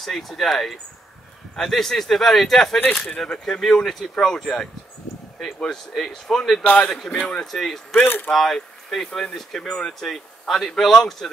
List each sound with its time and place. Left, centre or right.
0.0 s speech: centre
6.6 s a man's voice: centre
7.9 s speech: left
8.3 s speech: centre